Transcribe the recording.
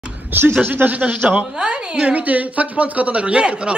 しんちゃん、しんちゃん、しんちゃん、しんちゃん。何？ねえ見て、さっきパン使ったんだけど似合ってるかな。